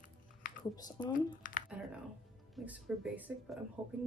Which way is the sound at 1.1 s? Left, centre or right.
Left.